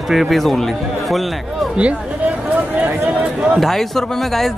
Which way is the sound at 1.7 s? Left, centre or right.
Centre.